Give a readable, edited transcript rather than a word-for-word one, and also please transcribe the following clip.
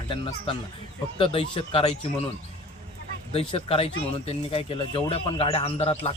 भांडण नसताना फक्त दहशत करायची म्हणून त्यांनी काय केलं, जेवढ्या पण गाड्या अंधारात.